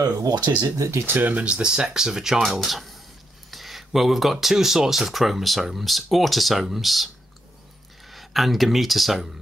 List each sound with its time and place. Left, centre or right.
0.7 s speech: right
1.0 s speech: right
1.4 s speech: centre
2.6 s speech: centre
8.1 s speech: centre